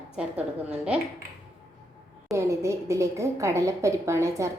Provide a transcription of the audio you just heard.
ചേർത്ത് കൊടുക്കുന്നുണ്ട്. ഞാനിത് ഇതിലേക്ക് കടലപ്പരിപ്പാണ് ചേർത്ത്.